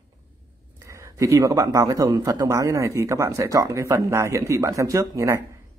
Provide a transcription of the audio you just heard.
Thì khi mà các bạn vào cái phần thông báo như này thì các bạn sẽ chọn cái phần là hiển thị bạn xem trước như này.